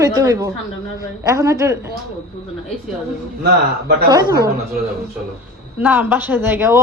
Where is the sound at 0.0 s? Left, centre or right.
Centre.